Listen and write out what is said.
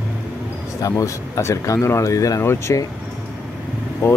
Estamos acercándonos a las 10 de la noche.